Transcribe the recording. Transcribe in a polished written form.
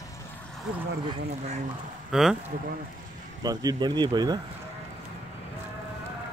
हाँ, मार्केट बननी है भाई ना।